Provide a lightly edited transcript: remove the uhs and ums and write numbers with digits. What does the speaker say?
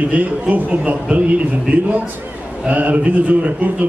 Idee, toch omdat België is een bierland. En we vinden zo'n record.